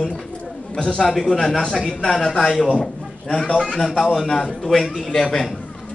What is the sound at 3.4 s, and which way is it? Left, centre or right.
Speech, left.